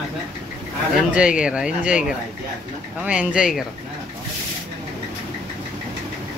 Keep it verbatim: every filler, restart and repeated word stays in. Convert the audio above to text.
Enjoy କର, enjoy କର, ତମେ ଏନ୍ଜୟ କର।